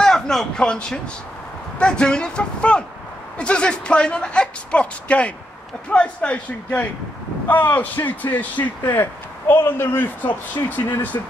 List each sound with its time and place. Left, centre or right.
0.0 s speech: centre; by 11.1 s left